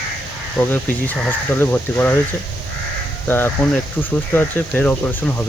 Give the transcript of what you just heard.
ওকে PG হসপিটালে ভর্তি করা হয়েছে। তা এখন একটু সুস্থ আছে, ফের অপারেশন হবে।